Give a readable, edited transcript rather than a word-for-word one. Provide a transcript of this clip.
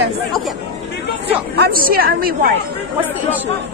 Okay. So I'm Shia and we white. What's the issue?